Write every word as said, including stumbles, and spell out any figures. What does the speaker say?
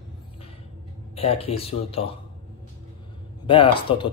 Elkészült a beáztatott.